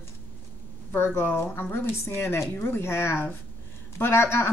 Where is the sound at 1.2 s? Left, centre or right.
Left.